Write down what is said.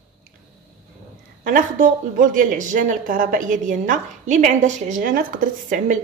غناخذوا ال bol ديال العجانه الكهربائية ديالنا، اللي ما عندهاش العجانه تقدر تستعمل.